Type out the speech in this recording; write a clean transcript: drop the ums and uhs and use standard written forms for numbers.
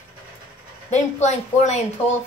Been playing Fortnite in total.